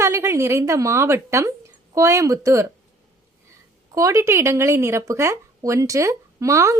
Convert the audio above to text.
நிறைந்த மாவட்டம் கோயம்புத்தூர். கோடிட்ட இடங்களை நிரப்புக. 1.